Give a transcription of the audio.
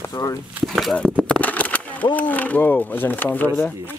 Sorry. Bad. Oh! Whoa, is there any phones over there?